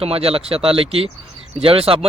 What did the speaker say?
माझ्या लक्षात आलं की ज्यावेळेस आपण